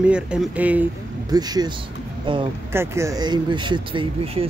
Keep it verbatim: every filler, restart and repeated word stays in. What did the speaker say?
Meer M E, busjes. Uh, kijk, uh, één busje, twee busjes.